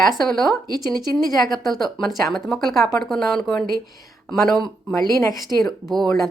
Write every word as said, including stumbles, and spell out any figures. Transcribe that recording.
వేసవిలో ఈ చిన్ని చిన్ని జాగ్రత్తలతో మన చామంతి మొక్కలు కాపాడుకున్నాం అనుకోండి, మనం మళ్ళీ నెక్స్ట్ ఇయర్ బోల్డ్.